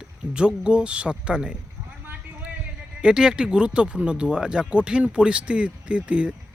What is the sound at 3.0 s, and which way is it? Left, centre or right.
Speech, centre.